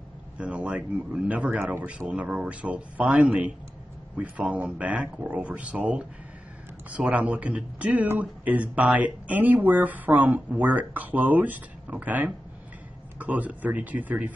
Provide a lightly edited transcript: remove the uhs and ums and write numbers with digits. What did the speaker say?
Then the leg never got oversold, never oversold. Finally, we've fallen back, we're oversold. So what I'm looking to do is buy anywhere from where it closed, okay? Closed at 32.35.